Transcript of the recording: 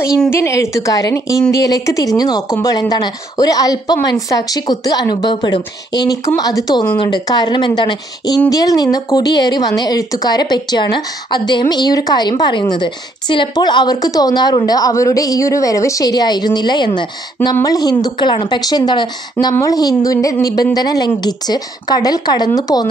Indian എഴുത്തുകാരൻ ഇന്ത്യയിലേക്ക് തിരിഞ്ഞു നോക്കുമ്പോൾ എന്താണ്, ഒരു അല്പം മനസാക്ഷി കുത്ത് അനുഭവപ്പെടും. എനിക്കും അത് തോന്നുന്നുണ്ട്. കാരണം എന്താണ്, ഇന്ത്യയിൽ നിന്ന് കുടിയേറി വന്ന എഴുത്തുകാരെ പറ്റിയാണ് അദ്ദേഹം ഈ ഒരു കാര്യം പറയുന്നത്. ചിലപ്പോൾ അവർക്ക് തോന്നാറുണ്ട് അവരുടെ ഈ ഒരു വരവ് ശരിയായിരുന്നില്ല എന്ന്. നമ്മൾ ഹിന്ദുക്കളാണ്, പക്ഷെ എന്താണ്, നമ്മൾ ഹിന്ദുവിന്റെ നിബന്ധന ലംഘിച്ച് കടൽ കടന്നു പോന്ന.